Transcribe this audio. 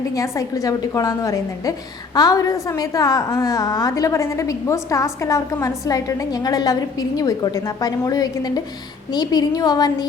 ഞാൻ സൈക്കിൾ ചവിട്ടിക്കോളാം എന്ന് പറയുന്നുണ്ട്. ആ ഒരു സമയത്ത് ആദില പറയുന്നുണ്ട്, big boss task എല്ലാവർക്കും മനസ്സിലായിട്ടുണ്ട്, ഞങ്ങളെല്ലാവരും പിരിഞ്ഞു പോയിക്കോട്ടെ എന്ന്. അപ്പം അനുമോള് ചോദിക്കുന്നുണ്ട്, നീ പിരിഞ്ഞു പോവാൻ നീ